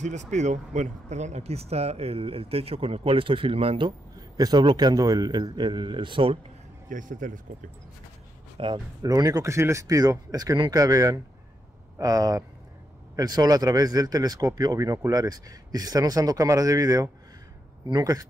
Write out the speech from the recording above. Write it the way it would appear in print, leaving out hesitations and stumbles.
Sí les pido, bueno, perdón, aquí está el techo con el cual estoy filmando. Está bloqueando el sol y ahí está el telescopio. Lo único que sí les pido es que nunca vean el sol a través del telescopio o binoculares. Y si están usando cámaras de video, nunca